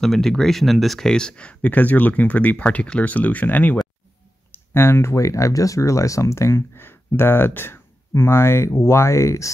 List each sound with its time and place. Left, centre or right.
0.0 s speech: centre; by 3.7 s left
4.5 s speech: left
6.8 s speech: left